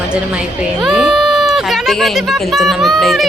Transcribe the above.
నిమజ్జనం అయిపోయింది. హ్యాపీగా ఇంటికి వెళ్తున్నాం ఇప్పుడైతే.